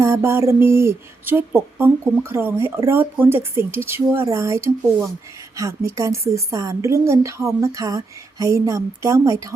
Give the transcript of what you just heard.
บารมี ช่วยปกป้องคุ้มครองให้รอดพ้นจากสิ่งที่ชั่วร้ายทั้งปวง หากมีการสื่อสารเรื่องเงินทองนะคะ ให้นำแก้วไหมท